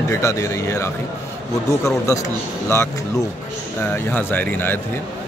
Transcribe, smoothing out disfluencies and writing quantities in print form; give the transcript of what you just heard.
Data दे रही है इराक़ी, वो 2 करोड़ 10 लाख लोग यहाँ ज़ायरीन आए थे।